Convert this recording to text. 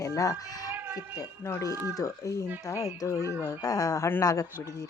ಎಲ್ಲ ಕಿತ್ತೆ ನೋಡಿ. ಇದು ಇಂಥದ್ದು ಇವಾಗ ಹಣ್ಣಾಗಕ್ಕೆ ಬಿಡ್ದಿರಿ.